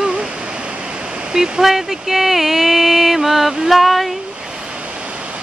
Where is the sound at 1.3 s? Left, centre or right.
Centre.